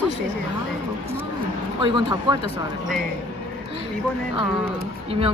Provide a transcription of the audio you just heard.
아, 그렇구나. 이건 다꾸할 때 써야겠다. 네. 이거는 유명.